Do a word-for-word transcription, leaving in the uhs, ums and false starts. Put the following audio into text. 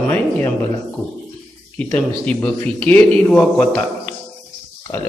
Yang berlaku. Kita mesti berfikir di luar kotak. Kalau